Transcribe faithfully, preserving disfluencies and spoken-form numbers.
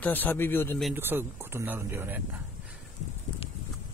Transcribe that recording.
たサビ病でめんどくさいことになるんだよね。